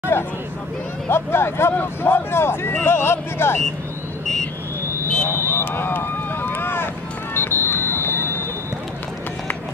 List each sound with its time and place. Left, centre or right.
0.1 s speech: left
5.3 s vehicle: left
7.3 s music: left
7.9 s a sound: left